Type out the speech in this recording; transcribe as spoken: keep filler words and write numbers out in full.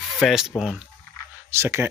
First pawn, second.